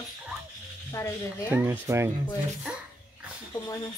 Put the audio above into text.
Para el bebé. Tiene sueño. Pues, como no.